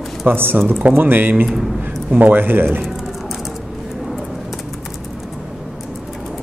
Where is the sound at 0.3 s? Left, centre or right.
Right.